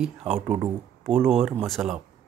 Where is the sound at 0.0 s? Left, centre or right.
Centre.